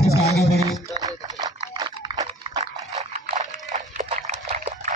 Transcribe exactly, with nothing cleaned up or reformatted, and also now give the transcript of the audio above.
से आगे बढ़े।